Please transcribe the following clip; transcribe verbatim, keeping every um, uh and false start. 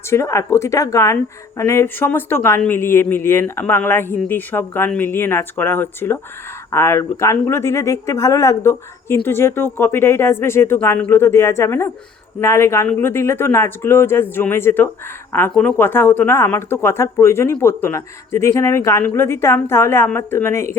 ছিল। আর প্রতিটা গান মানে সমস্ত গান মিলিয়ে মিলিয়ে বাংলা, হিন্দি সব গান মিলিয়ে নাচ করা হচ্ছিলো। আর গানগুলো দিলে দেখতে ভালো লাগতো, কিন্তু যেহেতু কপিরাইট আসবে সেহেতু গানগুলো তো দেওয়া যাবে না। নাহলে গানগুলো দিলে তো নাচগুলো জাস্ট জমে যেত, আর কোনো কথা হতো না, আমার তো কথার প্রয়োজনই পড়তো না। যদি এখানে আমি গানগুলো দিতাম তাহলে আমার তো মানে।